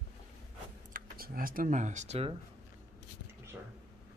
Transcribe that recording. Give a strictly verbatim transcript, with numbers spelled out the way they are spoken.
So that's the master. I'm sorry.